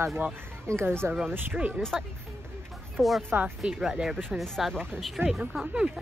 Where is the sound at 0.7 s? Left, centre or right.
Right.